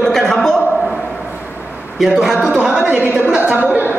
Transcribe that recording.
Bukan hamba. Yang Tuhan tu Tuhan mana, yang kita pula sama dia.